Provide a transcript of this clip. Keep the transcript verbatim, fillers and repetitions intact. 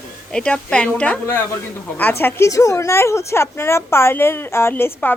এটা প্যান্টটা। আবার কিন্তু হবে। আচ্ছা, কিছু ওড়নায় হচ্ছে আপনারা পার্লের লেস পাবেন।